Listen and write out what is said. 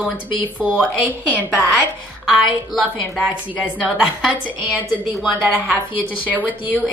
Going to be for a handbag. I love handbags, you guys know that, and the one that I have here to share with you